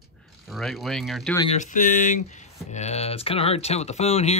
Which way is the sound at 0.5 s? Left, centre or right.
Centre.